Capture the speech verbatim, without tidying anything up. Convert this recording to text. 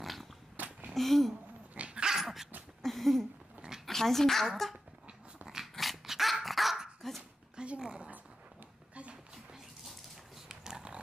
간식 먹을까? 가자. 간식 먹으러 가자. 가자.